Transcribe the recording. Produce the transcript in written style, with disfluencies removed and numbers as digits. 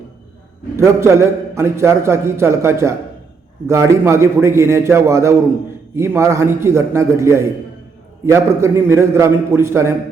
Truck चालक आणि चारचाकी चालकाच्या गाडी मागे पुढे घेण्याच्या वादावरून ही मारहाणीची घटना घडली आहे. या प्रकरणी मिरज ग्रामीण पोलीस ठाण्यात.